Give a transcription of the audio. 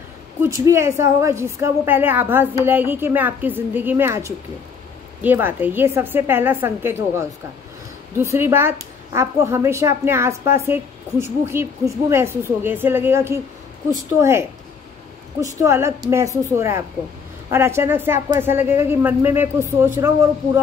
कुछ भी ऐसा होगा जिसका वो पहले आभास दिलाएगी कि मैं आपकी ज़िंदगी में आ चुकी हूँ। ये बात है, ये सबसे पहला संकेत होगा उसका। दूसरी बात, आपको हमेशा अपने आसपास एक खुशबू महसूस होगी, ऐसे लगेगा कि कुछ तो है, कुछ तो अलग महसूस हो रहा है आपको। और अचानक से आपको ऐसा लगेगा कि मन में मैं कुछ सोच रहा हूँ और वो पूरा।